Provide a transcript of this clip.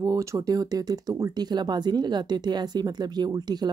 वो छोटे होते होते तो उल्टी खलाबाजी नहीं लगाते थे, ऐसे ही मतलब ये उल्टी खला।